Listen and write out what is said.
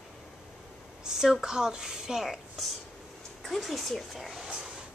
So-called ferret. Can we please see your ferret?